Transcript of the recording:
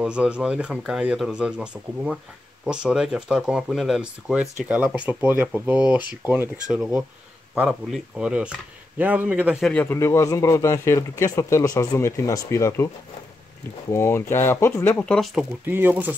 Ζόρισμα, δεν είχαμε κανένα ιδιαίτερο ζόρισμα στο κούμπωμα. Πόσο ωραία και αυτά ακόμα που είναι ρεαλιστικό έτσι και καλά, πως το πόδι από εδώ σηκώνεται, ξέρω εγώ. Πάρα πολύ ωραίος. Για να δούμε και τα χέρια του λίγο. Ας δούμε πρώτα το ένα χέρι του και στο τέλος ας δούμε την ασπίδα του. Λοιπόν, και από ό,τι βλέπω τώρα στο κουτί, όπως σας